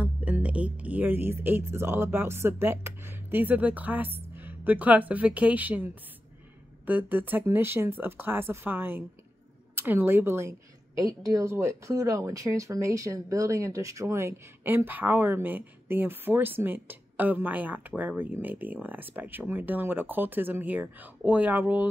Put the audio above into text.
In the eighth year, these eights is all about Sebek. These are the classifications, the technicians of classifying and labeling. Eight deals with Pluto and transformations, building and destroying, empowerment, the enforcement of Mayat, wherever you may be on that spectrum. We're dealing with occultism here. Oya rules.